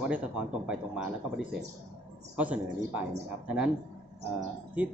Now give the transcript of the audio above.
ก็ได้สะท้อนตรงไปตรงมาแล้วก็ปฏิเสธ ข้อเสนอนี้ไปนะครับฉะนั้น ที่